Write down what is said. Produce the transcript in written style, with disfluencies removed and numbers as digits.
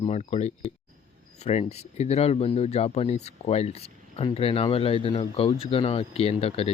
ಮಾಡ್ಕೊಳ್ಳಿ. ಫ್ರೆಂಡ್ಸ್, ಇದರಲ್ಲಿ ಬಂದು ಜಾಪನೀಸ್ ಕ್ವೈಲ್ಸ್ ಅಂದರೆ ನಾವೆಲ್ಲ ಇದನ್ನು ಗೌಜ್ಗನ ಹಕ್ಕಿ ಅಂತ ಕರಿತೀವಿ.